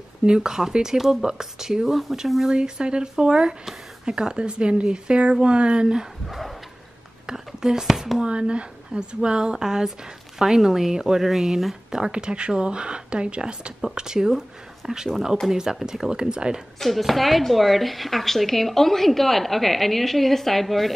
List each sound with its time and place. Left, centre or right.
0.2 s speech: centre
2.4 s speech: centre
6.2 s a sound: centre
7.2 s speech: centre
8.2 s speech: right
13.7 s speech: centre
16.8 s speech: centre